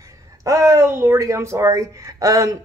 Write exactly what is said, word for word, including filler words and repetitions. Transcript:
Oh, Lordy, I'm sorry. Um,